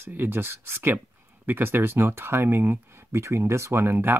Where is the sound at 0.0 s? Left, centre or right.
Right.